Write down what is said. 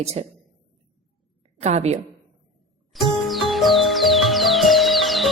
છે. કાવ્ય.